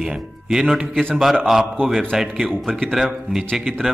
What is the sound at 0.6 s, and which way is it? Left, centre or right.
Speech, centre.